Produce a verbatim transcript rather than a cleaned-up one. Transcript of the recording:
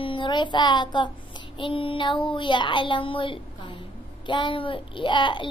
رفاقا إنه يعلم كان.